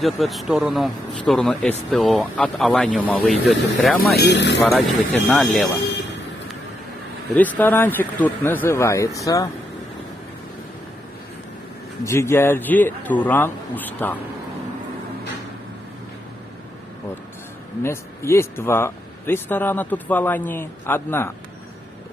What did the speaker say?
Идет в эту сторону, в сторону СТО. От Аланиума вы идете прямо и сворачиваете налево. Ресторанчик тут называется Cigerci Turan Usta. Вот. Есть два ресторана тут в Алании. Одна.